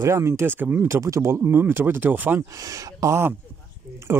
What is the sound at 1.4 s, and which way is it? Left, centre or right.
Speech, right.